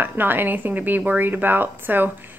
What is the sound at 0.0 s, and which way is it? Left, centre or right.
A woman's voice, right.